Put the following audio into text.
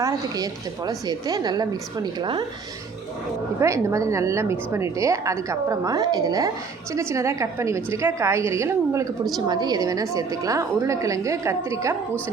காரத்துக்கு ஏற்றது போல் சேர்த்து நல்லா மிக்ஸ் பண்ணிக்கலாம். இப்போ இந்த மாதிரி நல்லா மிக்ஸ் பண்ணிவிட்டு அதுக்கப்புறமா இதில் சின்ன சின்னதாக கட் பண்ணி வச்சுருக்க காய்கறிகளை உங்களுக்கு பிடிச்ச மாதிரி எது வேணால் சேர்த்துக்கலாம். உருளைக்கிழங்கு, கத்திரிக்காய், பூசணி.